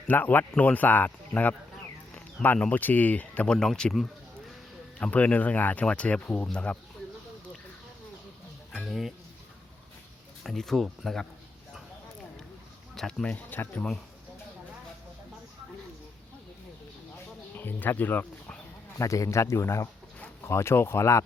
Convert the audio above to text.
ณวัดโนนศาสตร์นะครับ บ้านหนองบักชีตำบลหนองฉิม อำเภอเนินสง่าจังหวัดชัยภูมินะครับ อันนี้ ทูบนะครับ ชัดไหมชัดอยู่มั้ง เห็นชัดอยู่หรอก น่าจะเห็นชัดอยู่นะครับ ขอโชคขอลาภ